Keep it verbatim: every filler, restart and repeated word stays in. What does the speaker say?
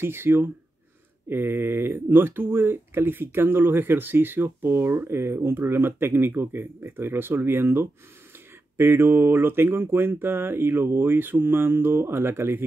Eh, no estuve calificando los ejercicios por eh, un problema técnico que estoy resolviendo, pero lo tengo en cuenta y lo voy sumando a la calificación.